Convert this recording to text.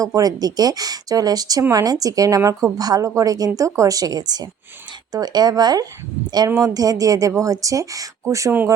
উপরের দিকে চলে এসছে, মানে চিকেন আমার খুব ভালো করে কিন্তু কষে গেছে। তো এবার এর মধ্যে দিয়ে দেব হচ্ছে কুসুম।